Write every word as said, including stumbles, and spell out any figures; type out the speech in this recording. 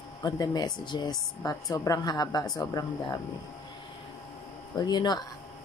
On the messages. But sobrang haba, sobrang dami. Well, you know,